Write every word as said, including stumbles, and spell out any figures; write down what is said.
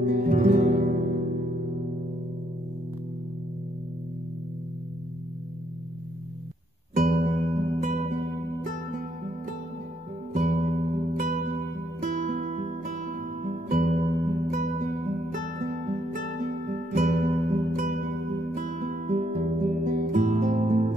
(no speech)